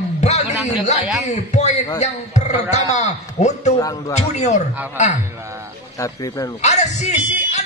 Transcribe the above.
Kembali lagi poin yang pertama untuk Junior A. Ada sisi.